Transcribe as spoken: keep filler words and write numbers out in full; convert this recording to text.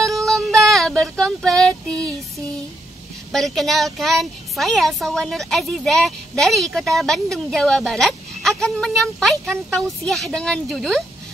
Berlomba berkompetisi. Perkenalkan, saya Sawanur Aziza dari Kota Bandung, Jawa Barat akan menyampaikan tausiah dengan judul